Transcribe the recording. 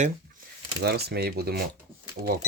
Зараз ми її будемо.